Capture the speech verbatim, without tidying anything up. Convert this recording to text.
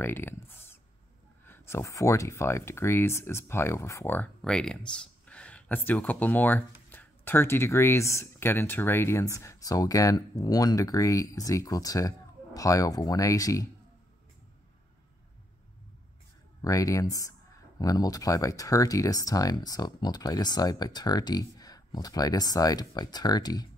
Radians. So forty-five degrees is pi over four radians. Let's do a couple more. thirty degrees, get into radians. So again, one degree is equal to pi over one eighty radians. I'm going to multiply by thirty this time. So multiply this side by thirty, multiply this side by thirty.